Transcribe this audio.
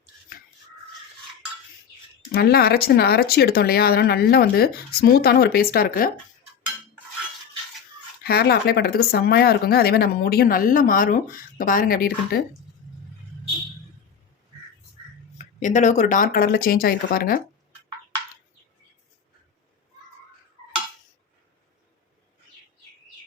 நல்லா அரைச்சி எடுத்தோம் இல்லையா, அதனால் நல்லா வந்து ஸ்மூத்தான ஒரு பேஸ்ட்டாக இருக்குது. ஹேரில் அப்ளை பண்ணுறதுக்கு செம்மையாக இருக்குங்க. அதே மாதிரி நம்ம முடியும் நல்லா மாறும். இங்கே பாருங்கள் எப்படி இருக்குன்ட்டு, எந்த அளவுக்கு ஒரு டார்க் கலரில் சேஞ்ச் ஆகிருக்கு பாருங்கள்.